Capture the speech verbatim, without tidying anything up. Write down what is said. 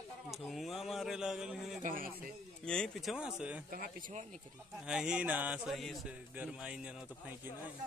धुआं मारे लागल है। कहाँ से? यही पिछवा से। कहाँ पिछवा निकली? यही ना सही से गरमाई इंजन तो फेंकी ना।